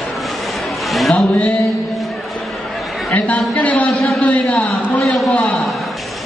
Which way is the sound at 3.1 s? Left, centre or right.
Centre.